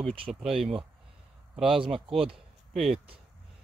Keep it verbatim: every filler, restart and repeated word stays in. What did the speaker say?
Obično pravimo razmak od pet.